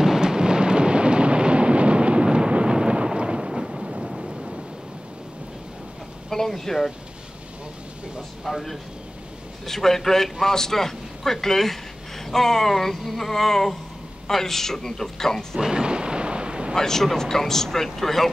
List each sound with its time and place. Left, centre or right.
0.0 s thunder: right
6.3 s speech: centre
8.5 s speech: centre
15.6 s thunder: right
16.7 s speech: centre